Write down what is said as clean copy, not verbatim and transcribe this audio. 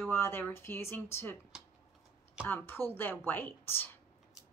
They're refusing to pull their weight.